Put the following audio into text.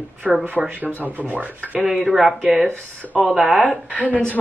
for before she comes home from work. And I need to wrap gifts, all that. And then tomorrow